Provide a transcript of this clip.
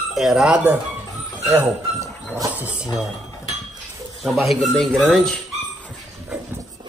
Erada. É, Rô. Nossa Senhora. Uma barriga bem grande.